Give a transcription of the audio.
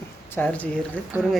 Charge ஏறுது, பொறுங்க.